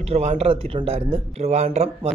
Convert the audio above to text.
ട്രിവാൻഡ്രം എത്തിയിട്ടുണ്ടായിരുന്നു. ട്രിവാൻഡ്രം.